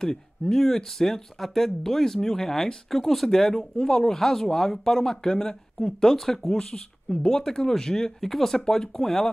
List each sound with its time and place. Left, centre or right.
0.0 s speech: centre